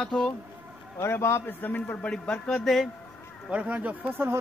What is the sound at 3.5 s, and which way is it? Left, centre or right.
Speech, centre.